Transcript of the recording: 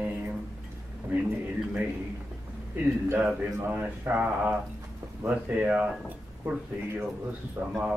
من علمه إلا بما شاء وسع كرسيه السماوات.